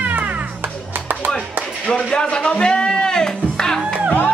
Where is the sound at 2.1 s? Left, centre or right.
Centre.